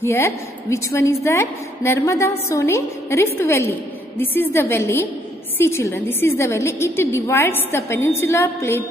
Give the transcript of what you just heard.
Here, which one is that? Narmada Sone Rift Valley. This is the valley. See children, this is the valley. It divides the peninsular plateau.